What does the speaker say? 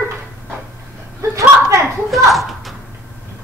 The top fence, look up.